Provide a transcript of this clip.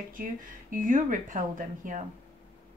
You, you repel them here.